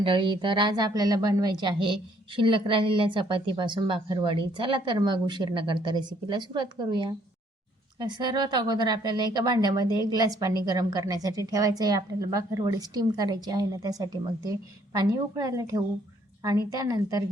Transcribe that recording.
मंडळी, तर आज आपल्याला बनवायचे आहे शिल्लक राहिलेल्या चपातीपासून बाकरवडी. चला तर मग उशीर न करता रेसिपीला सुरुवात करूया. सर्वात अगोदर आपल्याला एका भांड्यामध्ये एक ग्लास पाणी गरम करण्यासाठी ठेवायचं आहे. आपल्याला बाकरवडी स्टीम करायची आहे ना, त्यासाठी मग ते पाणी उकळायला ठेवू आणि त्यानंतर.